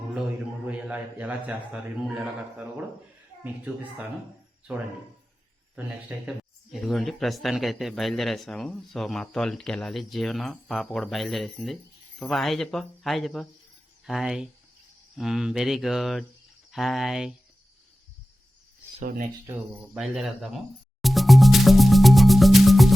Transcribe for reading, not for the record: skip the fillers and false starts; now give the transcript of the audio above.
గుళ్ళో ఇరుముళ్ళు ఎలా ఎలా చేస్తారు, ఇరుముళ్ళు ఎలా కడతారో కూడా మీకు చూపిస్తాను, చూడండి. సో నెక్స్ట్ అయితే ఇదిగోండి, ప్రస్తుతానికైతే బయలుదేరేసాము. సో మా అత్త వాళ్ళ ఇంటికి వెళ్ళాలి. జీవన పాప కూడా బయలుదేరేసింది. పాప హాయ్ చెప్పు, హాయ్ చెప్పు, hi, very good, hi. So next బయలుదేరేద్దాము.